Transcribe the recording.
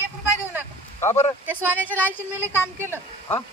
एक रुपया देऊ नका. का बरं? ते सोन्याच्या लालची मी लई काम केलं. हा.